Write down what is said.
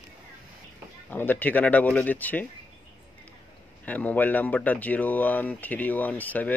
আমাদের ঠিকানাটা বলে দিচ্ছি। হ্যাঁ, মোবাইল নাম্বারটা 01317।